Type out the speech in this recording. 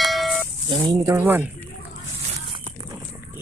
Yang ini teman-teman.